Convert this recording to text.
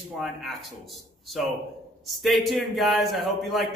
Spline axles. So stay tuned, guys. I hope you like